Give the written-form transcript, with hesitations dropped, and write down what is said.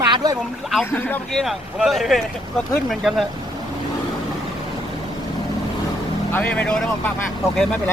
มาด้วยผมเอาคืนแล้วเมื่อกี้น่ะผมก็ขึ้นเหมือนกันเลย เอาพี่ไปดูนะผมปรับมา โอเคไม่เป็นไร